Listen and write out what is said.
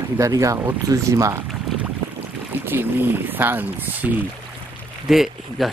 左が乙島。1、2、3、4で東。